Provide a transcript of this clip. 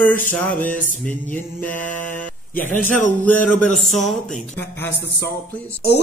Shabbos Minyan Man. Yeah, can I just have a little bit of salt? Thank you. Pass the salt, please. Oh.